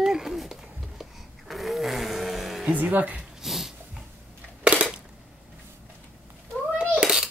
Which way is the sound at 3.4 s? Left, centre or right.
Centre.